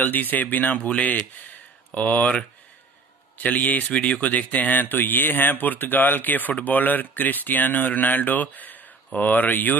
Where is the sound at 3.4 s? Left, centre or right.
Left.